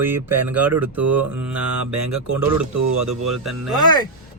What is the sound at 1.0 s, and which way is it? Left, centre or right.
Mantra, right.